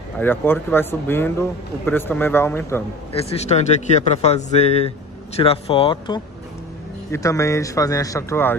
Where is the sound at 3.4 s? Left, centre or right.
Left.